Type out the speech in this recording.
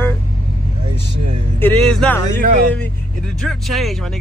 Hey, shit. It is now. You feel me? The drip changed, my nigga.